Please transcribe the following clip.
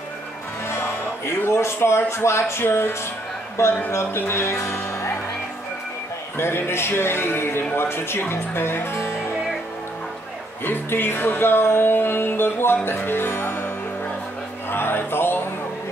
He wore starched white shirts, buttoned up the neck, sat in the shade and watched the chickens peck. His teeth were gone, but what the heck? I thought.